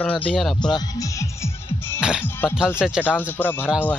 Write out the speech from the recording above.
नदी है ना, पूरा पत्थर से चट्टान से पूरा भरा हुआ।